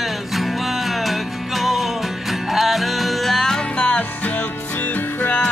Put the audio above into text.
Were gold. I'd allow myself to cry.